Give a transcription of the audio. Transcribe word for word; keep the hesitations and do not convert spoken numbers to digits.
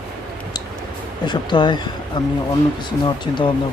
এ সপ্তাহে আমি অন্য কিছু নেওয়ার চিন্তা ভাবনা।